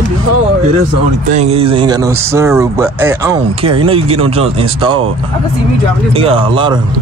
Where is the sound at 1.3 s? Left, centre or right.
Centre.